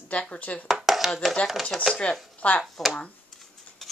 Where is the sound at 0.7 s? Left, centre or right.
Centre.